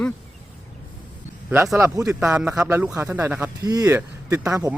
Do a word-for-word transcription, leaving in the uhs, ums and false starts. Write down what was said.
และสำหรับผู้ติดตามนะครับและลูกค้าท่านใดนะครับที่ติดตามผม